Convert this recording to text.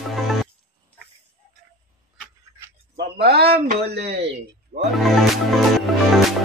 बम बम Bhole Bhole.